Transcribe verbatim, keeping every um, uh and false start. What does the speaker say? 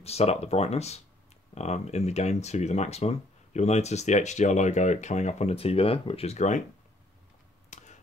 Set up the brightness um, in the game to the maximum. You'll notice the H D R logo coming up on the T V there, which is great.